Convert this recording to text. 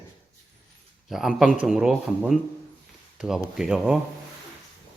자, 안방 쪽으로 한번 들어가 볼게요.